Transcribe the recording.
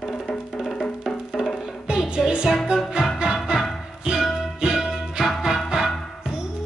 地笑伊声讲哈哈哈，嘻嘻哈哈哈。